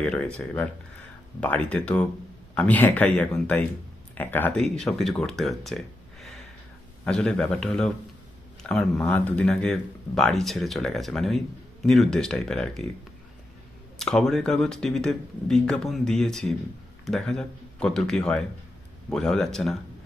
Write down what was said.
রয়েছে। এবার বাড়িতে তো আমি একাই এখন, তাই একা হাতেই সব কিছু করতে হচ্ছে। আসলে ব্যাপারটা হলো, আমার মা দুদিন আগে বাড়ি ছেড়ে চলে গেছে, মানে ওই নিরুদ্দেশ টাইপের আর কি। খবরের কাগজ, টিভিতে বিজ্ঞাপন দিয়েছি, দেখা যাক কতদূর কি হয়, বোঝাও যাচ্ছে না।